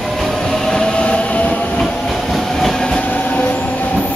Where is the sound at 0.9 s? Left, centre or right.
Left.